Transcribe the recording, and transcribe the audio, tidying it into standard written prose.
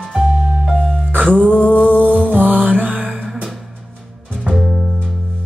Cool water.